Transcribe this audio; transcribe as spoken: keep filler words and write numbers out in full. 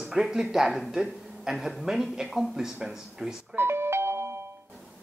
Greatly talented and had many accomplishments to his credit.